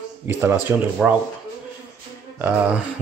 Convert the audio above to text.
Instalación del grout.